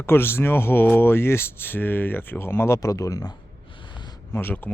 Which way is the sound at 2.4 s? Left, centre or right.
Left.